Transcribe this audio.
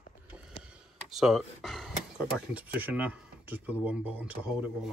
So, go back into position now. Just put the one bolt on to hold it while